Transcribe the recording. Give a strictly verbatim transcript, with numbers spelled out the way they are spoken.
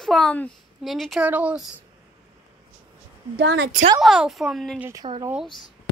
From Ninja Turtles. Donatello from Ninja Turtles.